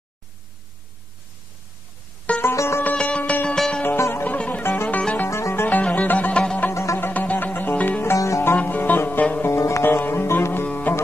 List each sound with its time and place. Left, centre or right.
2.5 s music: left
2.8 s music: centre
3.5 s music: centre
4.1 s music: left
5.3 s music: left
5.7 s music: left
6.7 s music: left
7.0 s music: left
8.2 s music: left
8.5 s music: left
9.5 s music: left